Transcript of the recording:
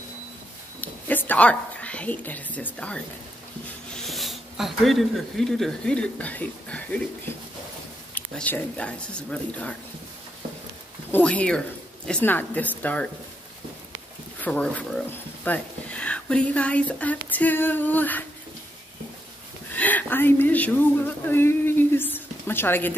It's dark. I hate that it's just dark. I hate it, I hate it, I hate it, I hate it, I hate it. But yeah, you guys, it's really dark. On here, it's not this dark. For real, for real. But what are you guys up to? I miss you guys. I'm gonna try to get